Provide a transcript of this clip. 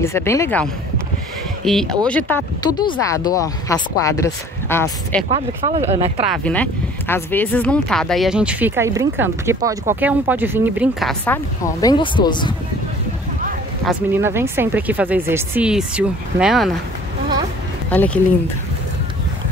É bem legal. E hoje tá tudo usado, ó, as quadras. É quadra que fala, Ana? É trave, né? Às vezes não tá, daí a gente fica aí brincando, porque qualquer um pode vir e brincar, sabe? Ó, bem gostoso. As meninas vêm sempre aqui fazer exercício, né, Ana? Uhum. Olha que lindo.